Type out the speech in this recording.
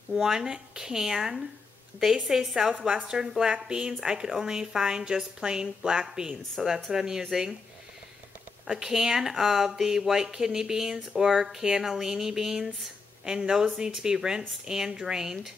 One can, they say southwestern black beans. I could only find just plain black beans, so that's what I'm using. A can of the white kidney beans or cannellini beans, and those need to be rinsed and drained.